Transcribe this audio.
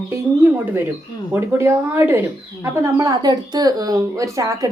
ഇങ്ങോട്ട് വരും, പൊടി പൊടിയായിട്ട് വരും. അപ്പൊ നമ്മൾ അതെടുത്ത് ഒരു ചാക്ക്.